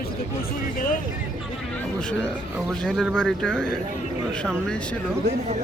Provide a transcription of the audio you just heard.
অবশ্য আবু জেহেলের বাড়িটা সামনেই ছিল।